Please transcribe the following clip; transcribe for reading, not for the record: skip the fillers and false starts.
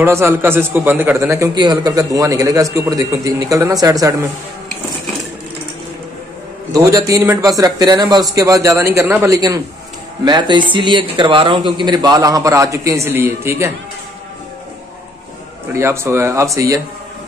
थोड़ा सा हल्का से इसको बंद कर देना, क्योंकि हल्का हल्का धुआं निकलेगा इसके ऊपर। देखो निकल रहा ना साइड साइड में। 2 या 3 मिनट बस रखते रहना बस, उसके बाद ज्यादा नहीं करना। पर लेकिन मैं तो इसीलिए करवा रहा हूँ क्योंकि मेरे बाल यहाँ पर आ चुके हैं इसलिए, ठीक है। थोड़ी आप सही है।